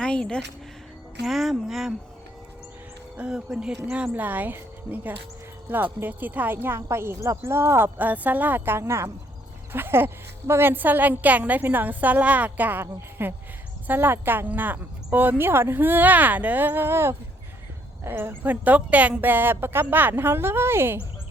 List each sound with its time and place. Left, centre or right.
0.0 s speech: centre
1.2 s speech: centre
3.2 s a woman's voice: centre; by 21.0 s right